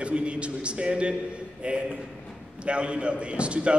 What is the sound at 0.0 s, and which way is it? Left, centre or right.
A man's voice, right.